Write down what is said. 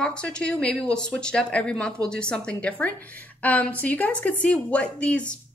Box or two. Maybe we'll switch it up every month. We'll do something different. So you guys could see what these